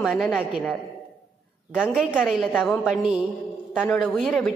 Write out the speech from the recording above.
மன்னனாக்கினார். கங்கை கரையில தவம் பண்ணி தன்னோட உயிரை